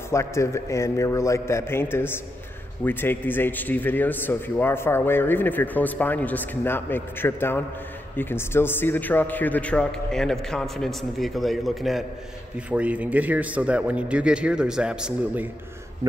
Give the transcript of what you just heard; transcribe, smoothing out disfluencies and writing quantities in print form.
Reflective and mirror-like that paint is. We take these HD videos, so if you are far away, or even if you're close by and you just cannot make the trip down, you can still see the truck, hear the truck, and have confidence in the vehicle that you're looking at before you even get here, so that when you do get here, there's absolutely no